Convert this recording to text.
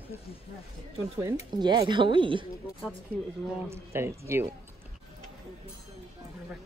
Do you want to twin? Yeah, can we? That's cute as well. That is cute.